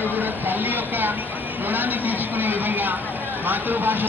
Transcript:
కూడా తల్లి యొక్క రుణాన్ని తీర్చుకునే విధంగా మాతృభాష.